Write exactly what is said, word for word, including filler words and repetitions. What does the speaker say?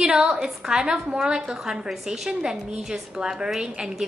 You know, it's kind of more like a conversation than me just blabbering and giving.